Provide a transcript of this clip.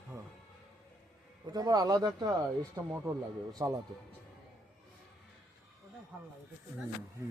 হ্যাঁ, ওটা আবার আলাদা একটা এক্সট্রা মোটর লাগে ও চালাতে। ওটা ভালো লাগে। হুম।